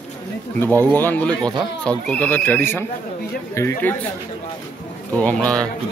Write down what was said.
কিন্তু বাবুবাগান বলে কথা, সাউথ কলকাতার ট্র্যাডিশন, হেরিটেজ। তো আমরা একটু।